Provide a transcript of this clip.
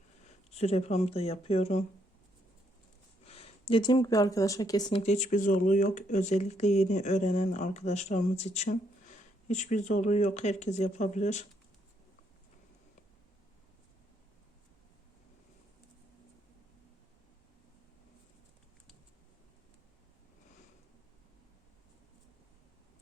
Zürafamı da yapıyorum. Dediğim gibi arkadaşlar kesinlikle hiçbir zorluğu yok. Özellikle yeni öğrenen arkadaşlarımız için hiçbir zorluğu yok. Herkes yapabilir.